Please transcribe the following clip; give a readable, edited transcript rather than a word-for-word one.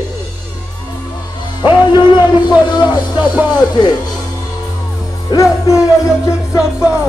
Are you ready for the Rasta party? Let me hear you give some.